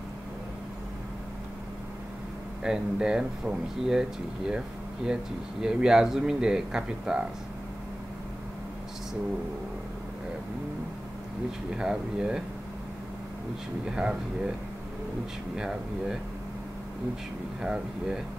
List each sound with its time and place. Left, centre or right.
2.6 s speech: centre
11.7 s speech: centre
13.8 s speech: centre
15.5 s speech: centre
17.6 s speech: centre